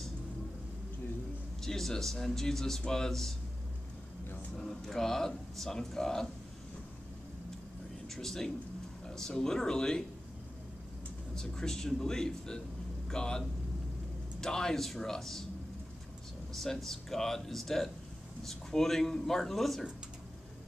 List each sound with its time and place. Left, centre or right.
1.6 s speech: centre
4.6 s speech: centre
8.1 s speech: centre
11.3 s speech: centre
16.5 s speech: centre